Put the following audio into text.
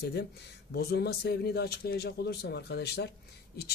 Bozulma sebebini de açıklayacak olursam arkadaşlar,